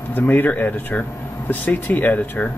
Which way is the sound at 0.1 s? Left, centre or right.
Left.